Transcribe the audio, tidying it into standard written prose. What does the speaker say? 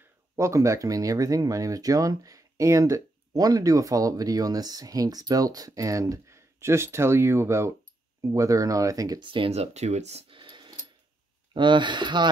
Welcome back to Mainly Everything. My name is John, and wanted to do a follow-up video on this Hanx belt and just tell you about whether or not I think it stands up to its high